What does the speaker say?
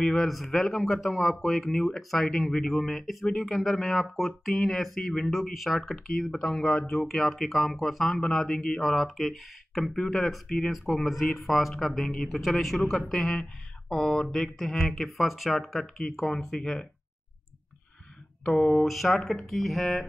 Viewers, welcome करता हूं आपको एक new exciting video में। इस वीडियो के अंदर मैं आपको तीन ऐसी विंडो की शॉर्टकट कीज़ बताऊंगा जो कि आपके काम को आसान बना देंगी और आपके कंप्यूटर एक्सपीरियंस को मज़ीद फास्ट कर देंगी। तो चलिए शुरू करते हैं और देखते हैं कि फ़र्स्ट शॉर्टकट की कौन सी है। तो शॉर्टकट की है।